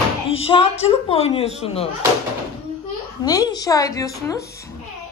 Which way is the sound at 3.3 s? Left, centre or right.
Centre.